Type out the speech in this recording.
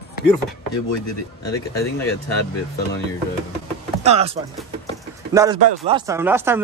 Beautiful. Your boy did it. I think like a tad bit fell on your driver. Oh, that's fine. Not as bad as last time. Last time.